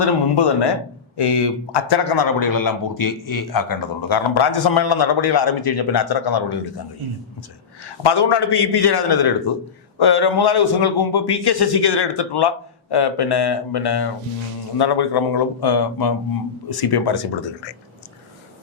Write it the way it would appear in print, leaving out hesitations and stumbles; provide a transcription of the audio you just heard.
മുമ്പ് തന്നെ ഈ അച്ചടക്ക നടപടികളെല്ലാം പൂർത്തി ആക്കേണ്ടതുണ്ട്. കാരണം ബ്രാഞ്ച് സമ്മേളന നടപടികൾ ആരംഭിച്ചു കഴിഞ്ഞാൽ പിന്നെ അച്ചടക്ക നടപടികൾ എടുക്കാൻ കഴിയില്ല. മനസ്സിലായോ? അപ്പോൾ അതുകൊണ്ടാണ് ഇപ്പോൾ EP ജയരാജനെതിരെ എടുത്തത്. ഒരു 3-4 ദിവസങ്ങൾക്ക് മുമ്പ് PK ശശിക്കെതിരെ എടുത്തിട്ടുള്ള പിന്നെ പിന്നെ നടപടിക്രമങ്ങളും CPM പരസ്യപ്പെടുത്തുകയുണ്ടായി.